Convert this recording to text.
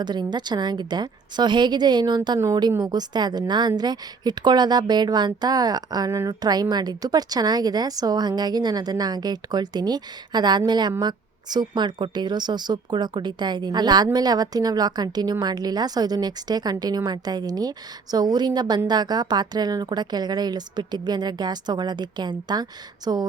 ಅದರಿಂದ ಚೆನ್ನಾಗಿದೆ. ಸೊ ಹೇಗಿದೆ ಏನು ಅಂತ ನೋಡಿ ಮುಗಿಸ್ದೆ ಅದನ್ನು. ಅಂದರೆ ಇಟ್ಕೊಳ್ಳೋದಾ ಬೇಡವಾ ಅಂತ ನಾನು ಟ್ರೈ ಮಾಡಿದ್ದು, ಬಟ್ ಚೆನ್ನಾಗಿದೆ. ಸೊ ಹಾಗಾಗಿ ನಾನು ಅದನ್ನು ಹಾಗೆ ಇಟ್ಕೊಳ್ತೀನಿ. ಅದಾದಮೇಲೆ ಅಮ್ಮ ಸೂಪ್ ಮಾಡಿಕೊಟ್ಟಿದ್ರು, ಸೊ ಸೂಪ್ ಕೂಡ ಕುಡಿತಾ ಇದ್ದೀನಿ. ಅದಾದಮೇಲೆ ಅವತ್ತಿನ ವ್ಲಾಗ್ ಕಂಟಿನ್ಯೂ ಮಾಡಲಿಲ್ಲ. ಸೊ ಇದು next day continue ಮಾಡ್ತಾ ಇದ್ದೀನಿ. ಸೊ ಊರಿಂದ ಬಂದಾಗ ಪಾತ್ರೆ ಎಲ್ಲನೂ ಕೂಡ ಕೆಳಗಡೆ ಇಳಿಸ್ಬಿಟ್ಟಿದ್ವಿ, ಅಂದರೆ ಗ್ಯಾಸ್ ತೊಗೊಳೋದಕ್ಕೆ ಅಂತ. ಸೊ.